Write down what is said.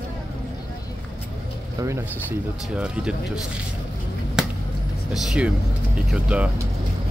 Very nice to see that he didn't just assume he could.